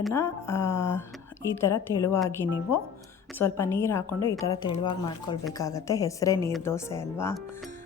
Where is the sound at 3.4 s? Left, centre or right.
Centre.